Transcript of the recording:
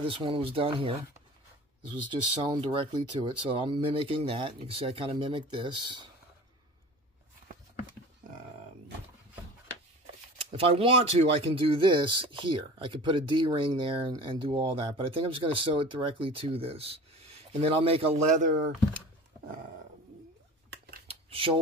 This one was done here. This was just sewn directly to it, so I'm mimicking that. You can see I kind of mimicked this. If I want to, I can do this here. I could put a D-ring there and do all that, but I think I'm just going to sew it directly to this. And then I'll make a leather shoulder.